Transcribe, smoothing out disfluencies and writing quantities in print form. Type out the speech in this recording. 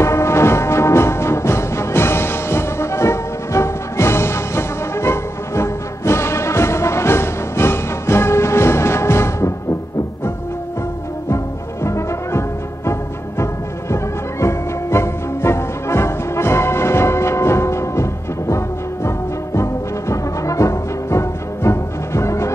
(no speech)